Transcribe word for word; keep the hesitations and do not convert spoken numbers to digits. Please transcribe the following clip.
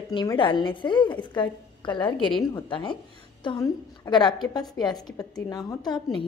चटनी में डालने से इसका कलर ग्रीन होता है। तो हम, अगर आपके पास प्याज की पत्ती ना हो तो आप नहीं।